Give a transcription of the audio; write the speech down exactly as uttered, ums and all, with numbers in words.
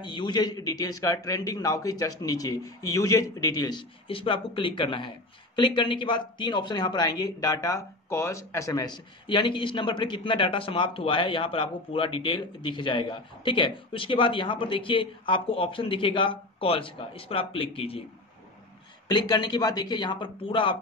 Usage details का, trending now के just नीचे यूजेज डिटेल्स, इस पर आपको क्लिक करना है। क्लिक करने के बाद तीन ऑप्शन यहाँ पर आएंगे, data, calls, S M S, यानी कि इस नंबर पर कितना डाटा समाप्त हुआ है यहाँ पर आपको पूरा डिटेल दिख जाएगा। ठीक है, उसके बाद यहाँ पर देखिए आपको ऑप्शन दिखेगा कॉल्स का, इस पर आप क्लिक कीजिए। क्लिक करने के बाद देखिए यहाँ पर पूरा।